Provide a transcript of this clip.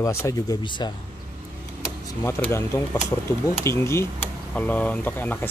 Dewasa juga bisa. Semua tergantung postur tubuh, tinggi. Kalau untuk anak.